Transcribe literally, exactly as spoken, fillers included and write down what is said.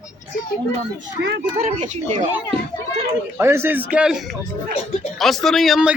Ha, bu tarafa geçin diyor. Ayases gel. Aslanın yanına.